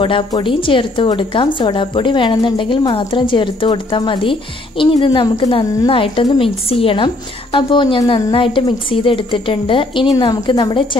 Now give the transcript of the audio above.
സോഡാപ്പൊടിയും ചേർത്ത് കൊടുക്കാം. സോഡാപ്പൊടി വേണമെന്നുണ്ടെങ്കിൽ മാത്രം ചേർത്ത് കൊടുത്താൽ മതി. ഇനി ഇത് നമുക്ക് നന്നായിട്ടൊന്ന് മിക്സ് ചെയ്യണം. അപ്പോൾ ഞാൻ നന്നായിട്ട് മിക്സ് ചെയ്തെടുത്തിട്ടുണ്ട്. ഇനി നമുക്ക് നമ്മുടെ